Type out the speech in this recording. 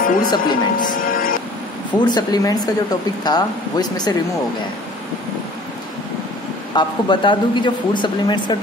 Food supplements का जो topic था वो इसमें से रिमूव हो गया है। आपको बता दूं कि जो फूड सप्लीमेंट्स का